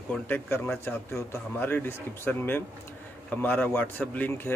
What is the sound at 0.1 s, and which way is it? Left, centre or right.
A man's voice, left.